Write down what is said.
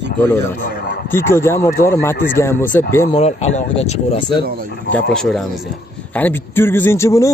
Bo'laveradi. Tikoga ham, o'rtoqlar, Matizga ham bo'lsa, bemalol aloqaga chiqaverasizlar, gaplashaveramiz. Qani bitta yurgizingchi buni.